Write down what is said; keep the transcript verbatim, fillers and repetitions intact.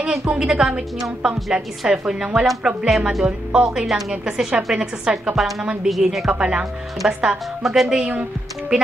And yun, kung ginagamit niyo yung pang-vlog is cellphone lang, walang problema doon. Okay lang yun. Kasi syempre, nagsastart ka pa lang naman, beginner ka pa lang. Basta maganda yung